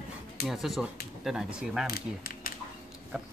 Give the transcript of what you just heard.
เนื้อสดๆ แต่หน่อยไปซื้อมาเมื่อกี้ กับ